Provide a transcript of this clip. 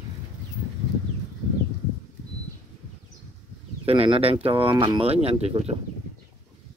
Cây này nó đang cho mầm mới nha anh chị cô chú.